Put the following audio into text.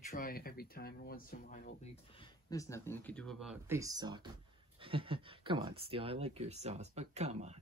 Try every time, and once in a while, there's nothing you can do about it. They suck. Come on, Steel, I like your sauce, but come on.